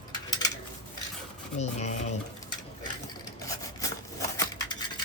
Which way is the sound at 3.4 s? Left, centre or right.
Centre.